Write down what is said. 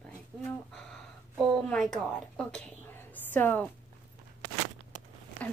But, you know, oh my god. Okay, so I'm